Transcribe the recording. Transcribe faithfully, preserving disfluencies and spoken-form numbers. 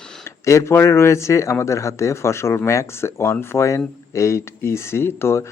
এরপরে রয়েছে আমাদের হাতে ফসল Max one point eight E C. তো।